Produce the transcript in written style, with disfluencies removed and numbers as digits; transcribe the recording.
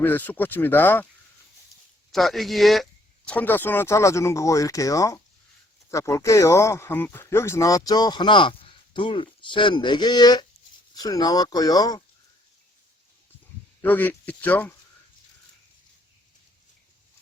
수꽃입니다. 자, 여기에 손자순은 잘라주는 거고, 이렇게요. 자, 볼게요. 여기서 나왔죠? 하나, 둘, 셋, 네 개의 순이 나왔고요. 여기 있죠?